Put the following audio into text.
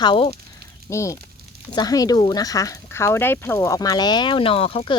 เขา นี่ จะให้ดูนะคะ เขาได้โผล่ออกมาแล้วหน่อเขาเกิด